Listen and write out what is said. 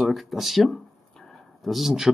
Das hier, das ist ein Chip.